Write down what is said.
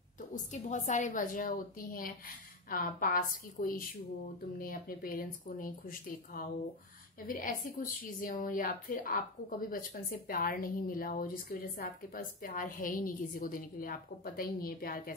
तो उसके बहुत सारे वजह होती हैं। पास्ट की कोई इशू हो, तुमने अपने पेरेंट्स को नहीं खुश देखा हो, या फिर ऐसी कुछ चीज़ें हो, या फिर आपको कभी बचपन से प्यार नहीं मिला हो जिसकी वजह से आपके पास प्यार है ही नहीं किसी को देने के लिए, आपको पता ही नहीं है प्यार कैसे।